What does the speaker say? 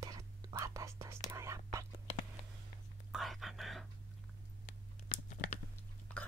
てる私としてはやっぱりこれかな。こ